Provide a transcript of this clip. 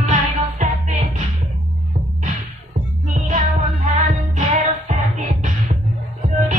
말고 step it. 네가 원하는 대로 step it.